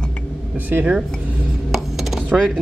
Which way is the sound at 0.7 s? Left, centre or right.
Right.